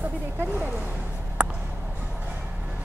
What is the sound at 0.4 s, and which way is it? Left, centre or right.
Speech, right.